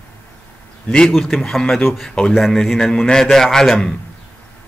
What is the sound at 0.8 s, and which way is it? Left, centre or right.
Speech, centre.